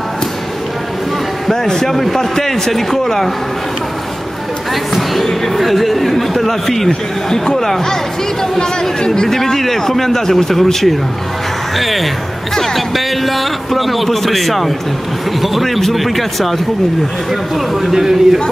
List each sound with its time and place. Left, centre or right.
1.5 s speech: centre
1.9 s speech: centre
4.9 s speech: centre; by 9.3 s left
9.3 s a man's voice: centre
17.9 s a man's voice: centre